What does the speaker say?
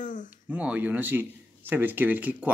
Muoiono, sì. Sai perché? Perché qua.